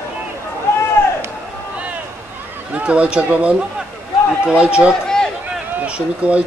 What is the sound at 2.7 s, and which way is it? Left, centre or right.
A man's voice, centre.